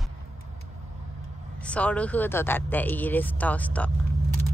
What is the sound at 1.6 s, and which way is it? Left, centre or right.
Speech, centre.